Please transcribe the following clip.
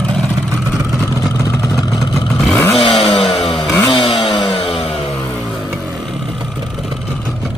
(no speech)